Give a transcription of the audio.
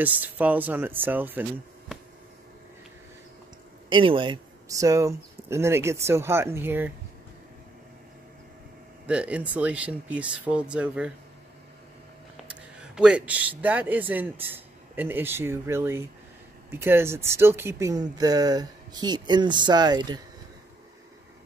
Just falls on itself. And anyway, so, and then it gets so hot in here, the insulation piece folds over, which that isn't an issue really, because it's still keeping the heat inside.